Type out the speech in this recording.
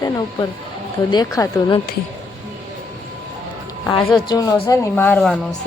છે ને ઉપર તો દેખાતું નથી. આ જો ચૂનો છે ને ઈ મારવાનો છે.